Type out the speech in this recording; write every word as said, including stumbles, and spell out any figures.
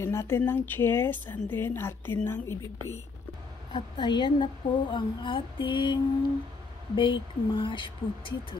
Natin ng cheese and then atin ng i-bake. At ayan na po ang ating baked mashed potato.